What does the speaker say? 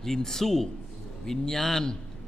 ລິນຊູ ວິນຍານ.